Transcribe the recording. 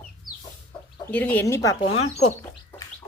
இருங்க, எண்ணி பார்ப்போம். போ.